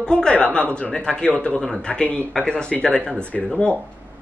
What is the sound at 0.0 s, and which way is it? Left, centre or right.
Speech, centre.